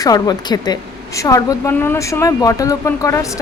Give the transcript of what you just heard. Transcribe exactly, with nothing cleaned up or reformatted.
শরবত খেতে। শরবত বানানোর সময় বটল ওপেন করার।